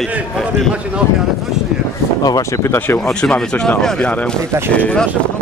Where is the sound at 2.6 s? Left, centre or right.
Left.